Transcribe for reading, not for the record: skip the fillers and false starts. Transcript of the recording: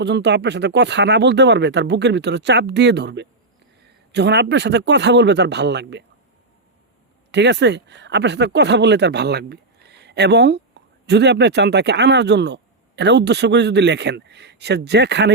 পর্যন্ত আপনার সাথে কথা না বলতে পারবে, তার বুকের ভিতরে চাপ দিয়ে ধরবে। যখন আপনার সাথে কথা বলবে তার ভাল লাগবে, ঠিক আছে? আপনার সাথে কথা বললে তার ভাল লাগবে। এবং যদি আপনি চান তাকে আনার জন্য, এটা উদ্দেশ্য করে যদি লেখেন, সে যেখানে।